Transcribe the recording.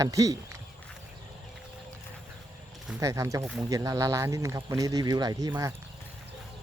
านที่ ผมถ่ายทำจะ6 โมงเย็นละล้าๆนิดนึงครับ วันนี้รีวิวหลายที่มาก